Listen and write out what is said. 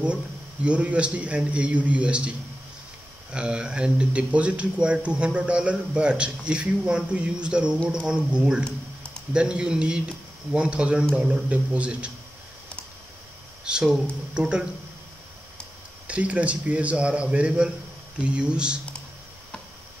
Euro USD and AUD USD, and deposit required $200. But if you want to use the robot on gold, then you need $1,000 deposit. So total three currency pairs are available to use.